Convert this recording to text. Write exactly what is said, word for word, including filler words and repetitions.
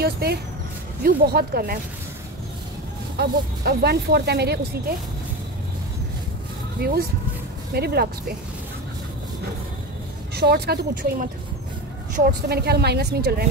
उस पर व्यू बहुत कम है। अब अब वन फोर्थ है मेरे उसी के व्यूज़ मेरे ब्लॉग्स पे। शॉर्ट्स का तो पूछो ही मत, शॉर्ट्स तो मेरे ख्याल माइनस में ही चल रहे हैं।